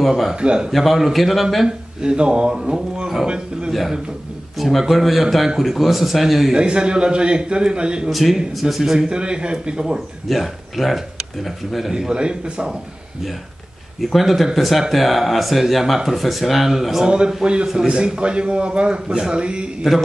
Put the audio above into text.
Papá. Claro. ¿Y a Pablo Quiero también? No, no hubo de repente. Ya. Si me acuerdo, yo estaba en Curicó esos años y... Ahí salió la trayectoria, la trayectoria hija de Picaporte. Ya, claro, de las primeras. Y por ahí empezamos. Ya. ¿Y cuándo te empezaste a hacer ya más profesional? No, después yo estuve 5 años como papá, después salí. Pero